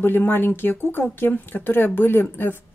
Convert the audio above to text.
Были маленькие куколки, которые были в